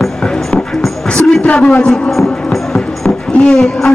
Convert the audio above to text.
सुमित्रा बुआ जी, ये।